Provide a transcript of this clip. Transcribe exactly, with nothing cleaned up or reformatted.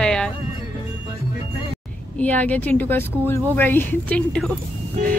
यार। ये आ गया चिंटू का स्कूल, वो गई चिंटू।